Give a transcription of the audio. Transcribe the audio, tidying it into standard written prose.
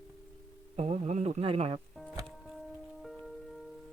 โอ้ผมว่ามันหลุดง่ายไปหน่อยครับ